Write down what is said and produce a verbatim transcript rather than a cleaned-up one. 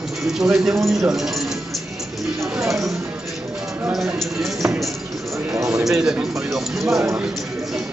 J'ai toujours été mon idole. On est bien, David.